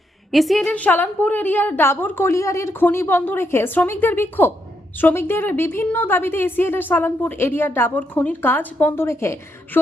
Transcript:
ECL এর সালানপুর এরিয়ার ডাবর কলিয়ারির খনি বন্ধ রেখে শ্রমিকদের বিক্ষোভ। শ্রমিকদের বিভিন্ন দাবিতে ইসিএল এর সালানপুর এরিয়ার ডাবর খনির কাজ বন্ধ রেখে।